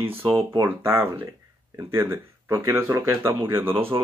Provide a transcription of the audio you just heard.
Insoportable, ¿entiendes? Porque no es solo que está muriendo, no solo.